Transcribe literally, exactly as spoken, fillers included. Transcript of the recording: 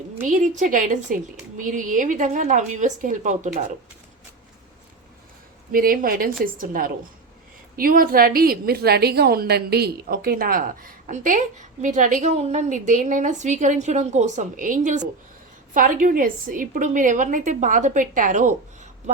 మీరు ఇచ్చే గైడెన్స్ ఏంటి? మీరు ఏ విధంగా నా వ్యూవర్స్కి హెల్ప్ అవుతున్నారు? మీరేం గైడెన్స్ ఇస్తున్నారు? You are ready. మీరు రెడీగా ఉండండి, ఓకేనా? అంటే మీరు రెడీగా ఉండండి దేన్నైనా స్వీకరించడం కోసం. Angels, forgiveness. ఇప్పుడు మీరు ఎవరినైతే బాధ పెట్టారో.